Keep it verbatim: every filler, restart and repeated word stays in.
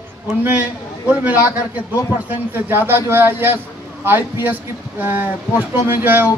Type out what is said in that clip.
उनमें कुल मिलाकर के दो परसेंट से ज़्यादा जो है I S I P S की पोस्टों में जो है वो।